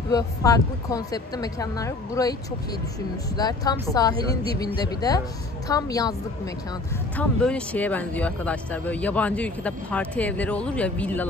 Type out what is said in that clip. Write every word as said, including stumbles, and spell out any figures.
Böyle farklı konseptli mekanlar yok. Burayı çok iyi düşünmüşler. Tam sahilin Çok güzel dibinde bir de. Evet. Tam yazlık mekan. Tam böyle şeye benziyor arkadaşlar. Böyle yabancı ülkede parti evleri olur ya, villalar.